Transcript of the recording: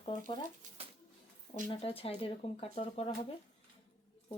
করা, ওড়নাটা সাইডে এরকম কাটর করা হবে।